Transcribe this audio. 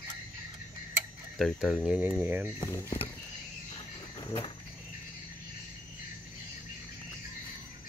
Từ từ nhẹ nhẹ nhẹ.